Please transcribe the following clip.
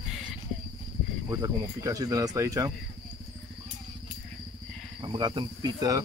Uite acum o picat și din asta aici. Am băgat în pită.